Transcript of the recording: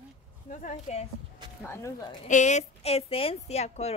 No sabes qué es. Ah, no sabes. Es esencia.